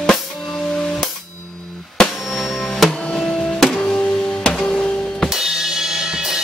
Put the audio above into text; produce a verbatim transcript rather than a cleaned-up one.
(no speech)